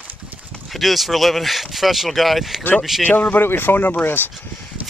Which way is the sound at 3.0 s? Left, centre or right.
Left.